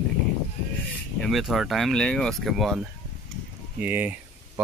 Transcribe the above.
ये भी थोड़ा टाइम लेगा, उसके बाद ये।